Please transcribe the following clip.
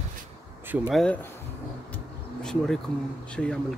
مشيو معايا باش نوريكم شيء يعمل.